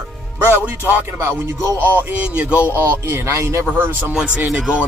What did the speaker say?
Bruh, what are you talking about? When you go all in, you go all in. I ain't never heard of someone saying they're going